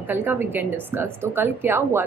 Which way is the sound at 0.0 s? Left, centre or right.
Centre.